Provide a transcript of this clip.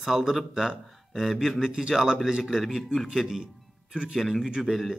Saldırıp da bir netice alabilecekleri bir ülke değil. Türkiye'nin gücü belli.